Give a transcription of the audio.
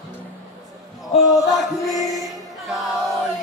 Ova klinka.